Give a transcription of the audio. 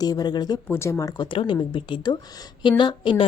ದೇವರುಗಳಿಗೆ ಪೂಜೆ ಮಾಡ್ಕೋತಿರೋ ನಿಮಗೆ ಬಿಟ್ಟಿದ್ದು. ಇನ್ನು.